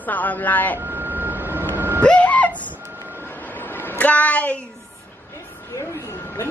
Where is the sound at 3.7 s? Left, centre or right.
Left.